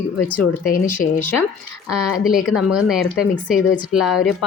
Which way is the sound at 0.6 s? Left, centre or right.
Left.